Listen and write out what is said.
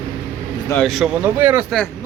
Не знаю, що воно виросте.